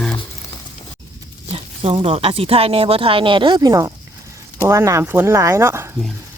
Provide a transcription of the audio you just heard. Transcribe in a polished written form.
จ้ะสองดอกอาสิทายแน่บ่ทายแน่เด้อพี่น้อง เพราะว่าน้ำฝนหลายเนาะ แม่น